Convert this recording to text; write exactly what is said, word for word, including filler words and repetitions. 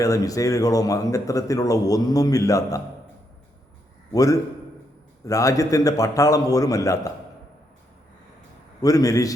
മിസൈലുകളോ അങ്ങത്തരത്തിലുള്ള ഒന്നുമില്ലാത്ത, ഒരു രാജ്യത്തിന്റെ പട്ടാളം പോലുമല്ലാത്ത ഒരു മിലീഷ്യ.